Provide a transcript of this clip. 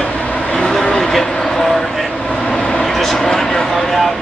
You literally get in the car and you just run your heart out.